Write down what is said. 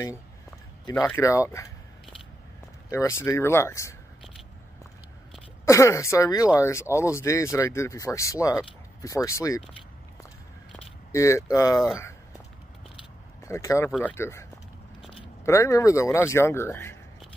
You knock it out, the rest of the day you relax. So I realized all those days that I did it before I sleep, it kind of counterproductive. But I remember though, when I was younger,